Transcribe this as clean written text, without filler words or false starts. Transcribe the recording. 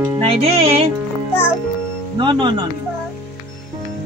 Nai de. No, no, no, no.